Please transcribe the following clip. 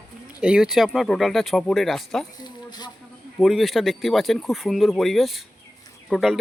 এই হচ্ছে আপনার টোটালটা 6 ফুটের রাস্তা। পরিবেশটা দেখতেই পাচ্ছেন, খুব সুন্দর পরিবেশ টোটালটা।